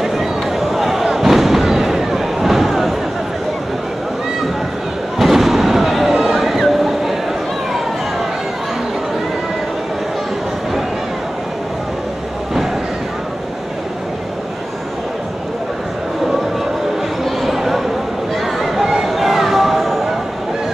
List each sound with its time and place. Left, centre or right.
0.0 s fireworks: centre
5.2 s fireworks: centre
17.2 s a sound: centre